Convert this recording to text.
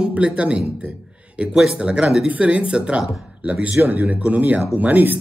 Completamente. E questa è la grande differenza tra la visione di un'economia umanista.